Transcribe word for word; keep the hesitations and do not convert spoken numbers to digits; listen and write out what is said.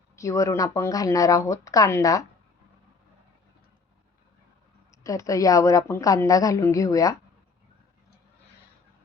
की वरून आपण घालणार आहोत कांदा. तर यावर आपण कांदा घालून घेऊया.